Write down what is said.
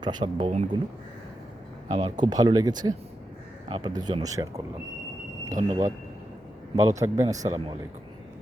প্রাসাদ ভবনগুলো আমার খুব ভালো লেগেছে, আপনাদের জন্য শেয়ার করলাম। ধন্যবাদ, ভালো থাকবেন। আসসালামু আলাইকুম।